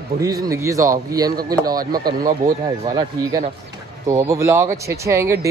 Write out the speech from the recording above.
बड़ी ज़िंदगी अज़ाब की है, इनका कोई इलाज मैं करूँगा बहुत हैवी वाला, ठीक है ना। तो अब व्लॉग अच्छे अच्छे आएंगे।